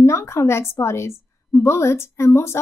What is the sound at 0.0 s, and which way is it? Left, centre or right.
A woman's voice, left.